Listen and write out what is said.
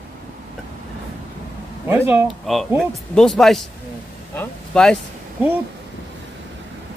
맛있어. 어, Good. No spice. 어? Spice. Good.